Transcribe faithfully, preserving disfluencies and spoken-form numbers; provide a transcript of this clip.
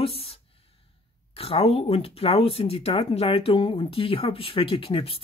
Grau und Blau sind die Datenleitungen und die habe ich weggeknipst.